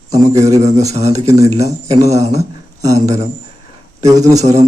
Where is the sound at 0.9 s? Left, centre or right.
Right.